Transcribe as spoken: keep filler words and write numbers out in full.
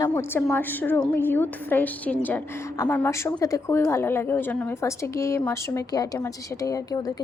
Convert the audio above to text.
নাম হচ্ছে mushroom youth fresh ginger. আমার মাশরুম খেতে খুবই ভালো লাগে, ওই জন্য আমি ফার্স্টে গিয়ে মাশরুমের কী আইটেম আছে সেটাই আর কি ওদেরকে।